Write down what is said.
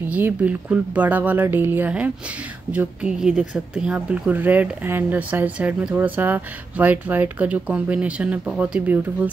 ये बिल्कुल बड़ा वाला डेलिया है जो कि ये देख सकते हैं आप, बिल्कुल red and side side में थोड़ा सा वाइट वाइट का जो कॉम्बिनेशन है बहुत ही ब्यूटीफुल।